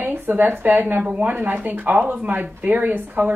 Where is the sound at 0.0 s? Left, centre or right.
Right.